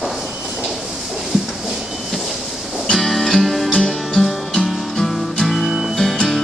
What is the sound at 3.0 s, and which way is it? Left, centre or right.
Music, centre.